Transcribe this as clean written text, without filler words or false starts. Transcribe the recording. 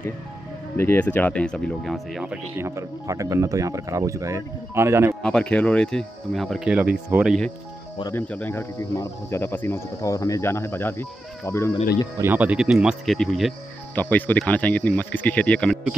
देखिए ऐसे चढ़ाते हैं सभी लोग यहाँ से, यहाँ पर, क्योंकि यहाँ पर फाटक बनना तो यहाँ पर ख़राब हो चुका है। आने जाने वहाँ पर खेल हो रही थी, तो यहाँ पर खेल अभी हो रही है। और अभी हम चल रहे हैं घर, क्योंकि हमारा बहुत ज़्यादा पसीना हो चुका था और हमें जाना है बाज़ार भी। तो आप वीडियो में बने रहिए। और यहाँ पर देखिए कितनी मस्त खेती हुई है, तो आपको इसको दिखाना चाहेंगे इतनी मस्त किसकी खेती है, कमेंट।